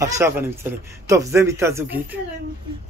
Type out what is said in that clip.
עכשיו אני מצלם. טוב, זה מיטה זוגית.